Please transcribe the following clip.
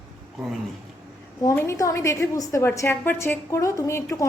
কমেনি। কমেনি তো আমি দেখে বুঝতে পারছি। একবার চেক করো তুমি একটু।